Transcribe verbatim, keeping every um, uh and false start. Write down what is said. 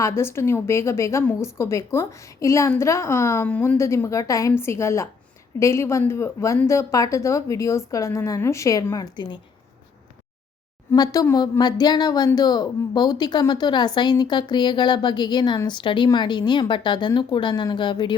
ಆದಷ್ಟು ನೀವು ಬೇಗ ಬೇಗ ಮುಗಿಸ್ಕೋಬೇಕು, ಇಲ್ಲ ಅಂದ್ರೆ ಮುಂದೆ ನಿಮ್ಗೆ ಟೈಮ್ ಸಿಗಲ್ಲ. ಡೈಲಿ ಒಂದು ಒಂದು ಪಾಠದ ವಿಡಿಯೋಸ್ಗಳನ್ನು ನಾನು ಶೇರ್ ಮಾಡ್ತೀನಿ. ಮತ್ತು ಮಧ್ಯಾಹ್ನ ಒಂದು ಭೌತಿಕ ಮತ್ತು ರಾಸಾಯನಿಕ ಕ್ರಿಯೆಗಳ ಬಗೆಗೆ ನಾನು ಸ್ಟಡಿ ಮಾಡೀನಿ, ಬಟ್ ಅದನ್ನು ಕೂಡ ನನಗೆ ವಿಡಿಯೋ.